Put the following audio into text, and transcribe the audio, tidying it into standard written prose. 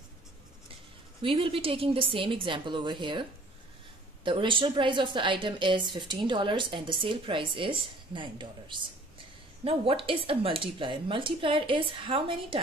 We will be taking the same example over here. The original price of the item is $15 and the sale price is $9. Now, what is a multiplier? Multiplier is how many times